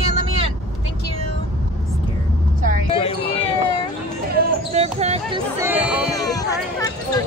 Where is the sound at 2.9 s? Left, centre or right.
Centre.